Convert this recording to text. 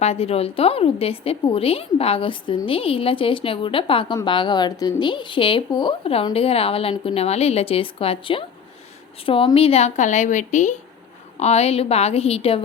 చపాతీ రోల్తో రుద్దేస్తే పూరి బాగా వస్తుంది. ఇలా చేసినా కూడా పాకం బాగా పడుతుంది. షేపు రౌండ్గా రావాలనుకునే వాళ్ళు ఇలా చేసుకోవచ్చు. స్టవ్ మీద కళాయి పెట్టి ఆయిల్ బాగా హీట్.